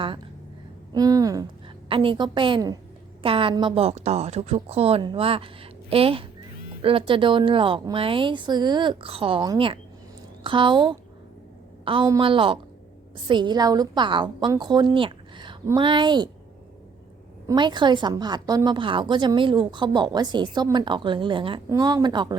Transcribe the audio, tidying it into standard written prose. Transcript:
อันนี้ก็เป็นการมาบอกต่อทุกๆคนว่า เอ๊ะ เราจะโดนหลอกไหมซื้อของเนี่ย เขา เอามาหลอก สีเราหรือเปล่า บางคนเนี่ย ไม่เคยสัมผัสต้นมะพร้าวก็จะไม่รู้เขาบอกว่าสีส้มมันออกเหลืองๆอะงอกมันออก